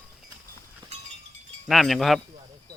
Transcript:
น้ำหยังก็ครับ